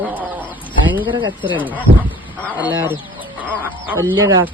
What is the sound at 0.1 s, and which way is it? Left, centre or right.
Bird, centre.